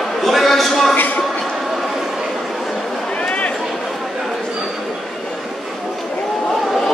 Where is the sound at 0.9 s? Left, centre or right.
Left.